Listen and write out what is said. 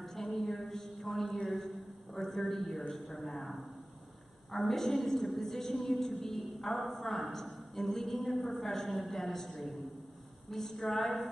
10 years, 20 years, or 30 years from now. Our mission is to position you to be out front in leading the profession of dentistry. We strive